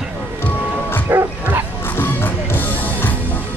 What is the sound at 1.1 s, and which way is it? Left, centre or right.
Bow-wow, right.